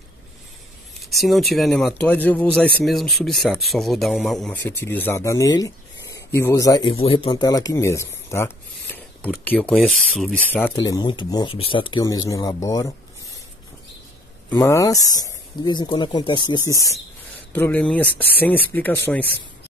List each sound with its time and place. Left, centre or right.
1.1 s speech: centre
10.9 s speech: centre
14.5 s speech: centre